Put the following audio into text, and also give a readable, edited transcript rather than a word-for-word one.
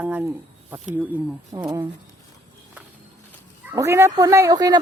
Kailangan patuyuin mo. Oo. Okay na po, Nay. Okay na.